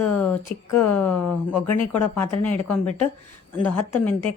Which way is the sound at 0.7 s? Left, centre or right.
Left.